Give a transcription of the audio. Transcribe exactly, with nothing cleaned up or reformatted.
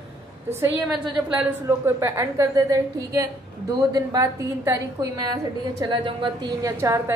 तो सही है, मैंने सोचा फिलहाल उस व्लॉग को एंड कर देते हैं, ठीक है। दो दिन बाद तीन तारीख को ही मैं यहाँ से, ठीक है, चला जाऊँगा, तीन या चार तारीख।